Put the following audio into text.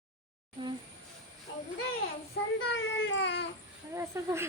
എന്ത് രസം തോന്നുന്നേ. രസം.